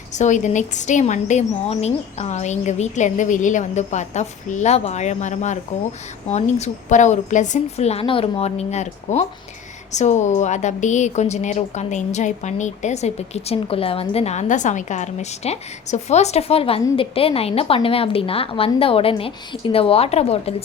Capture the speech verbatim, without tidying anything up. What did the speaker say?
So இது next day Monday morning. எங்கள் வீட்டிலேருந்து வெளியில் வந்து பார்த்தா ஃபுல்லாக வாழை மரமாக இருக்கும். மார்னிங் சூப்பராக ஒரு ப்ளசன்ட்ஃபுல்லான ஒரு மார்னிங்காக இருக்கும். ஸோ அதை அப்படியே கொஞ்ச நேரம் உட்காந்து என்ஜாய் பண்ணிவிட்டு, ஸோ இப்போ கிச்சனுக்குள்ளே வந்து நான் தான் சமைக்க ஆரம்பிச்சிட்டேன். So first of all வந்துட்டு நான் என்ன பண்ணுவேன் அப்படின்னா, வந்த உடனே இந்த வாட்டர் பாட்டில்ஸ்.